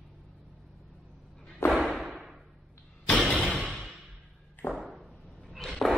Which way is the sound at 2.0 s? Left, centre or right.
Centre.